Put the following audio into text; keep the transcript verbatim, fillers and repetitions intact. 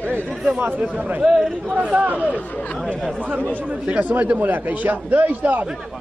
Stai ca să mai dăm o leacă aici. Dă aici, David!